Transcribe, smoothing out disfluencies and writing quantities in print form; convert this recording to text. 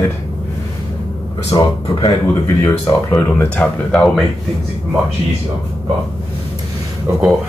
So I've prepared all the videos to upload on the tablet. That will make things much easier. But I've got